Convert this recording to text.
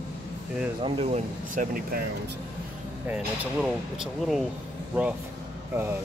Is I'm doing 70 pounds, and it's a little rough.